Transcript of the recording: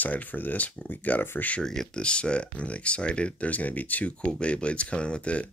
Excited for this. We gotta for sure get this set. I'm excited. There's gonna be two cool Beyblades coming with it.